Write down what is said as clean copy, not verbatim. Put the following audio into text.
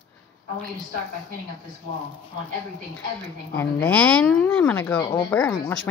I want you to start by cleaning up this wall. I want everything, everything. And then I'm going to go over and wash my